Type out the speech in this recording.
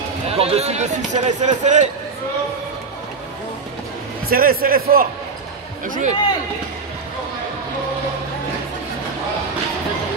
Encore dessus, dessus, serré, serré, serré. Serré, serré fort. Bien joué.